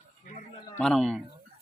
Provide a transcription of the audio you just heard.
మనం.